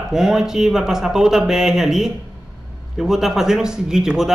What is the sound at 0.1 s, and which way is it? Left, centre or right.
A man's voice, centre.